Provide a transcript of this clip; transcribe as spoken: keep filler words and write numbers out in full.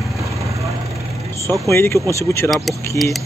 Só com ele que eu consigo tirar, porque